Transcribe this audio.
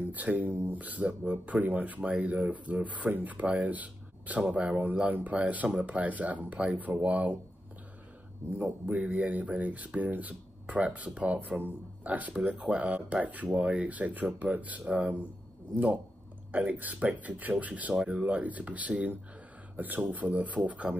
Teams that were pretty much made of the fringe players, some of our on-loan players, some of the players that haven't played for a while, not really any of any experience, perhaps apart from Azpilicueta, Batshuayi, etc., but not an expected Chelsea side are likely to be seen at all for the forthcoming.